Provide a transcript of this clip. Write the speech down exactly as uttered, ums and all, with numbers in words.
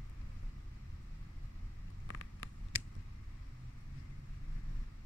(no speech)